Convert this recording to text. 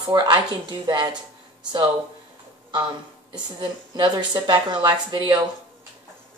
For I can do that. So, this is another sit back and relax video.